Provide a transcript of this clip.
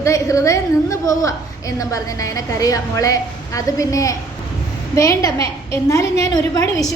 ഹൃദയം നിന്ന് പോവുക എന്നും പറഞ്ഞ് നയന കരയുക. മോളെ, അത് പിന്നെ വേണ്ടമ്മേ, എന്നാലും ഞാൻ ഒരുപാട്.